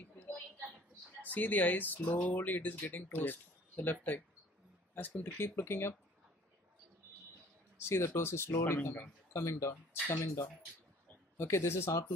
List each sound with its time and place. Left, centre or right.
0.0 s a sound: left
1.3 s speech: left
5.2 s speech: left
7.7 s speech: left